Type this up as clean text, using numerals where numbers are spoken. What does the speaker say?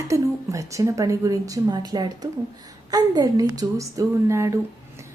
అతను వచ్చిన పని గురించి మాట్లాడుతూ అందరినీ చూస్తూ ఉన్నాడు.